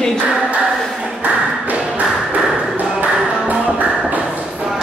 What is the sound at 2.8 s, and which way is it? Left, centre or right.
Ping, right.